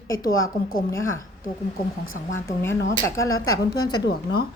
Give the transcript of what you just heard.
ไอตัวกลมๆเนี่ยค่ะ ตัวกลมๆของสังวานตรงเนี้ยเนาะแต่ก็แล้วแต่เพื่อนๆสะดวกเนาะ